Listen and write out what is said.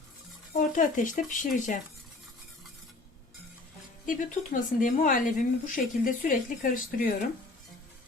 Orta ateşte pişireceğim. Dibi tutmasın diye muhallebimi bu şekilde sürekli karıştırıyorum.